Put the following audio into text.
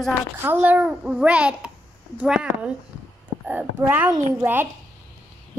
Our color red, brown, brownie red.